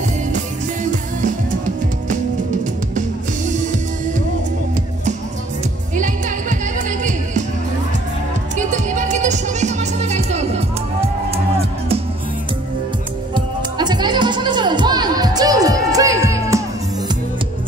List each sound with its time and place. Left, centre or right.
5.9 s music: right
8.5 s music: right
13.3 s music: centre